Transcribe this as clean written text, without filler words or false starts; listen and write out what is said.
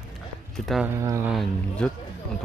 Kita lanjut untuk.